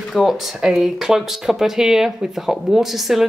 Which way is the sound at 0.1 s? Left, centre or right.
Centre.